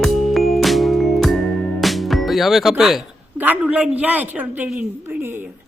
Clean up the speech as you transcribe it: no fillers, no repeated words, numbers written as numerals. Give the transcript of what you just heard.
હવે ખપે. ગાડું લઈને જાય છે તેડીને પીડી.